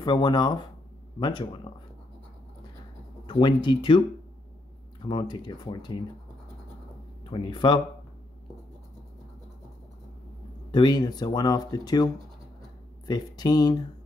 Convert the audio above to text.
For one off. Bunch of one off. 22. Come on, ticket 14. 24. 3, that's a one off to 2. 15.